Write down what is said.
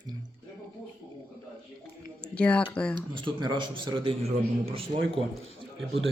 Дякую. Наступний раз, що всередині зробимо прослойку і буде.